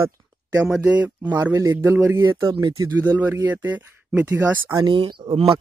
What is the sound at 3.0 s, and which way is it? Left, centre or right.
Speech, right.